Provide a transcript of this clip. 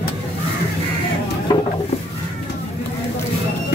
(no speech)